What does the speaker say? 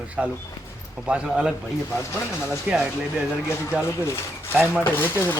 ચાલુ. પણ પાછળ અલગ ભાઈએ ભાગ પડે ને એમાં અલગ થયા, એટલે 2011થી ચાલુ કર્યું. કાયમ માટે વેચે છે.